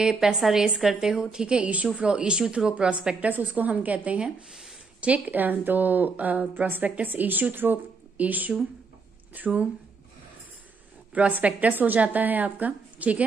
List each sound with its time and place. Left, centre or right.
0.0 s a woman's voice: centre
3.2 s a woman's voice: right
8.2 s a woman's voice: right
11.1 s a woman's voice: right